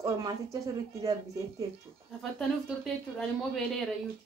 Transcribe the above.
Qormaaticha sirriitti darbiteetti jechuudha. Afattanuuf turte jechuudhaan immoo beeleera iyyuuti.